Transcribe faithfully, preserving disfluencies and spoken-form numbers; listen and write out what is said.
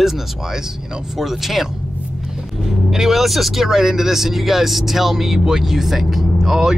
Business-wise, you know, for the channel. Anyway, let's just get right into this and you guys tell me what you think. All